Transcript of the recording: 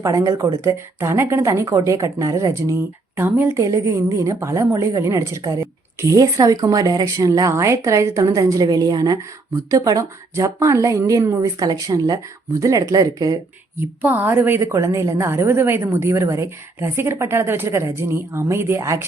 படங்கள் கொடுத்து தனக்குன்னு தனி கோட்டையை கட்டினாரு ரஜினி. தமிழ், தெலுங்கு, ஹிந்தின்னு பல மொழிகளையும் நடிச்சிருக்காரு. KS Ravikumar டைரக்ஷன்ல 1995 வெளியான முத்து படம் ஜப்பான்ல இந்தியன் மூவிஸ் கலெக்ஷன்ல முதல் இடத்துல இருக்கு. இப்போ 6 வயது குழந்தையிலேருந்து 60 வயது முதியவர் வரை ரசிகர் பட்டாளத்தை வச்சிருக்க ரஜினி அமைதி, ஆக்ஷன்.